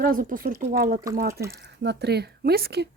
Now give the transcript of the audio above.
Зразу посортувала томати на три миски.